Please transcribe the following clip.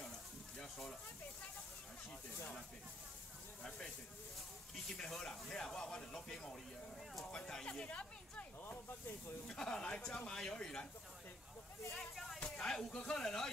有了，不要说了。来4点，来8点，来8点，美金的好啦，遐我就落点予你啊，我管他伊的。来加麻鱿鱼来，来5个客人而已。